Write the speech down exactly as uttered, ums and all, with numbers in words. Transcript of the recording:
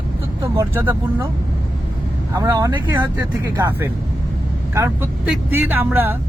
অত্যন্ত মর্যাদাপূর্ণ। আমরা অনেকেই হয়তো এর থেকে গাফেল, কারণ প্রত্যেক দিন আমরা।